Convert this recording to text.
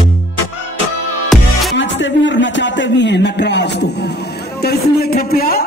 नाचते भी और नचाते भी हैं नटराज तो इसलिए कृपया।